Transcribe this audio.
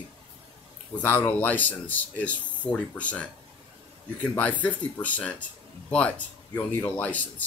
without a license is 40%. You can buy 50%, but you'll need a license.